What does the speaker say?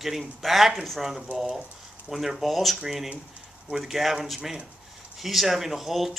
Getting back in front of the ball when they're ball screening with Gavin's man. He's having to hold.